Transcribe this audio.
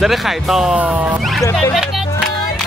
จะได้ขายต่อ เกิดเป็นกระเทย